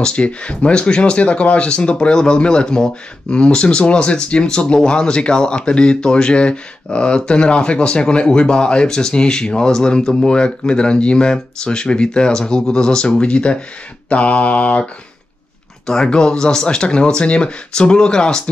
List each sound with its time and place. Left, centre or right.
0.0 s speech: left
14.0 s mantra: left
16.1 s speech: left